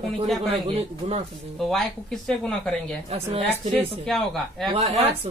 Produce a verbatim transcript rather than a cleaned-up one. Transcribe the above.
क्या करेंगे? गुना कर देंगे। तो y को किससे गुना करेंगे? X से, तो क्या होगा? X Y.